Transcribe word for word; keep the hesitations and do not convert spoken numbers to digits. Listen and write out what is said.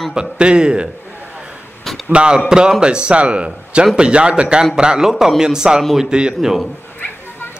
បទា ដល់ព្រមដោយសិល។ អញ្ចឹងប្រយោជន៍ទៅកាន់ប្រាក់លោកតមានសិលមួយទៀតញោម។